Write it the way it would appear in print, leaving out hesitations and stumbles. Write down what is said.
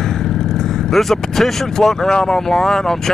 There's a petition floating around online on